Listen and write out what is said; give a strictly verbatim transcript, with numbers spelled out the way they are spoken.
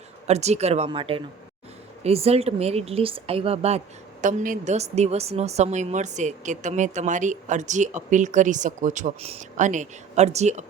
અરજી કરવા માટેનો. Result merit list આવ્યા બાદ તમને દસ દિવસનો સમય મળશે કે તમે તમારી અરજી અપીલ કરી શકો છો અને અરજી.